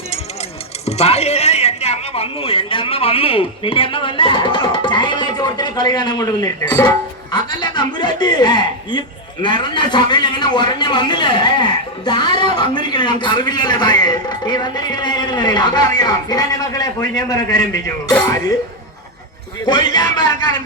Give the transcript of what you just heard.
തായേ, എന്റെ അമ്മ വന്നു, എന്റെ അമ്മ വന്നു. നിന്റെ അമ്മ വന്ന ചായ വാങ്ങിച്ചു കൊടുത്തിട്ട് കളി കാണാൻ കൊണ്ടുവന്നിട്ട്. അതല്ല തമ്പുരാട്ടി, ഈ നിറഞ്ഞ സഭയിൽ ഇങ്ങനെ ഉറഞ്ഞു വന്നില്ലേ? ഇതാരാ വന്നിരിക്കണേ? ഞങ്ങൾക്ക് അറിവില്ലല്ലേ തായേ. ഈ വന്നിരിക്കുന്ന ആരാണെന്ന് അറിയണം? അതറിയാം. ഇതെന്റെ മക്കളെ കൊഴിഞ്ഞാമ്പറക്കാരൻ ബിജു. ആര്? കൊഴിഞ്ഞാൻ പാറക്കാരൻ.